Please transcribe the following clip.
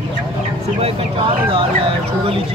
صبح کا 4000 है, शुगर।